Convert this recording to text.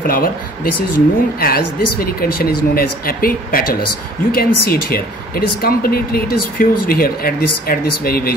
Flower. This is known as, this very condition is known as epipetalous. You can see it here. It is completely, it is fused here at this very region.